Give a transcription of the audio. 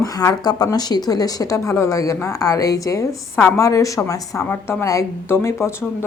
হাড় কাঁপানো শীত হইলে সেটা ভালো লাগে না। আর এই যে সামারের সময়, সামার তো আমার একদমই পছন্দ।